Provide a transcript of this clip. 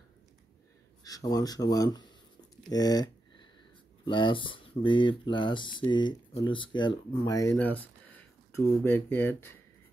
সমান সমান A plus B plus C whole square minus two bracket.